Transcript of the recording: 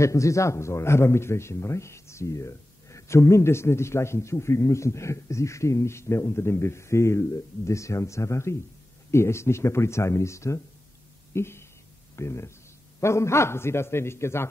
Hätten Sie sagen sollen. Aber mit welchem Recht, Sire? Zumindest hätte ich gleich hinzufügen müssen, Sie stehen nicht mehr unter dem Befehl des Herrn Savary. Er ist nicht mehr Polizeiminister. Ich bin es. Warum haben Sie das denn nicht gesagt?